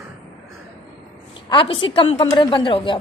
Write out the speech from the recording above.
आप इसी कमरे में बंद रहोगे।